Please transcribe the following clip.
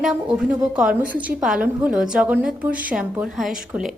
নাম অভিনব কর্মসূচি পালন হল জগন্নাথপুর শ্যামপুর হাই স্কুলে।